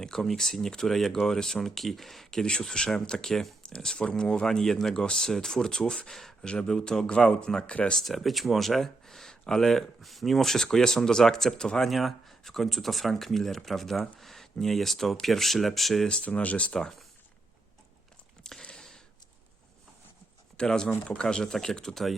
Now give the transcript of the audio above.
Komiksy, niektóre jego rysunki. Kiedyś usłyszałem takie sformułowanie jednego z twórców, że był to gwałt na kresce. Być może, ale mimo wszystko jest on do zaakceptowania. W końcu to Frank Miller, prawda? Nie jest to pierwszy lepszy scenarzysta. Teraz Wam pokażę, tak jak tutaj.